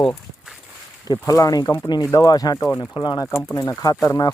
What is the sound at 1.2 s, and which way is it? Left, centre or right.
Speech, left.